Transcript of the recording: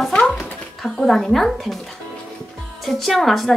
갖고 다니면 됩니다. 제 취향은 아시다시피.